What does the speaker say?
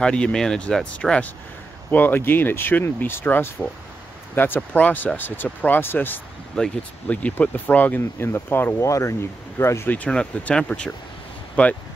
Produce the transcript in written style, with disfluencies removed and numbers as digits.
How do you manage that stress? Well, again, it shouldn't be stressful. That's a process. It's a process, like it's like you put the frog in the pot of water and you gradually turn up the temperature. But